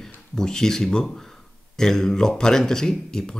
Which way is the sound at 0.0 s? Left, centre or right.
Centre.